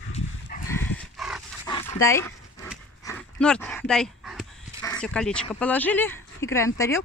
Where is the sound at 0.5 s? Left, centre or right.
Left.